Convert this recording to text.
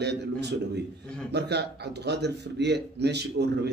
Lagu soo dhaweeyey. Marka Cabdiqaadir Firdhiye meeshii uu rabay.